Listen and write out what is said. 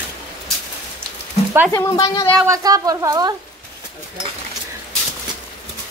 Pásenme un baño de agua acá, por favor.